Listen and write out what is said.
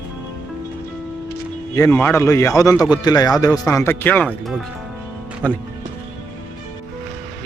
ಏನು ಮಾಡಲು ಯಾವುದಂತ ಗೊತ್ತಿಲ್ಲ, ಯಾವ ದೇವಸ್ಥಾನ ಅಂತ ಕೇಳೋಣ ಇಲ್ಲಿ ಹೋಗಿ ಬನ್ನಿ.